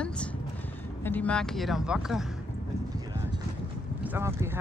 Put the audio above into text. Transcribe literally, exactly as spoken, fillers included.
En die maken je dan wakker. Met allemaal piraten.